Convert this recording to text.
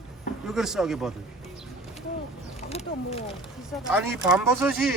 왜 그래 싸게 받아요? 그것도 뭐 비싸다. 아니 밤버섯이.